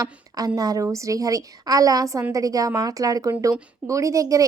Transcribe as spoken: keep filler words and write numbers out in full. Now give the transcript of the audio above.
అన్నారు శ్రీహరి. అలా సందడిగా మాట్లాడుకుంటూ గుడి దగ్గర.